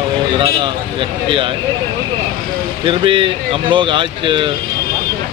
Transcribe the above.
वो इरादा व्यक्त किया है। फिर भी हम लोग आज।